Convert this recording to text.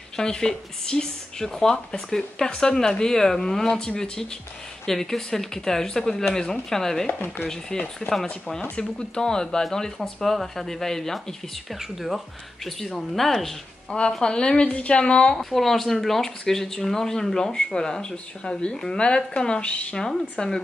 J'en ai fait 6 je crois, parce que personne n'avait mon antibiotique. Il n'y avait que celle qui était juste à côté de la maison qui en avait, donc j'ai fait toutes les pharmacies pour rien. C'est beaucoup de temps dans les transports à faire des va-et-vient. Il fait super chaud dehors, je suis en nage. On va prendre les médicaments pour l'angine blanche parce que j'ai une angine blanche, voilà, je suis ravie. Malade comme un chien, ça me